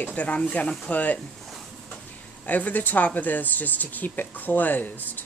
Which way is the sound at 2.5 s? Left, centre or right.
Left.